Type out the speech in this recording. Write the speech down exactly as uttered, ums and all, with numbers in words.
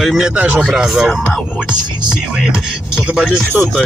I mnie też obrażał. Mało ćwiczyłem. To chyba gdzieś tutaj.